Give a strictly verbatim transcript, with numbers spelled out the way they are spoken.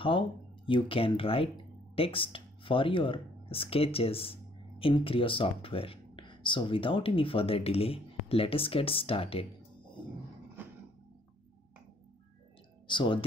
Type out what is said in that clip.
How you can write text for your sketches in Creo software. So without any further delay, let us get started. So